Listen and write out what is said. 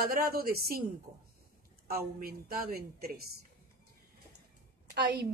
Cuadrado de 5 aumentado en 3. Ahí.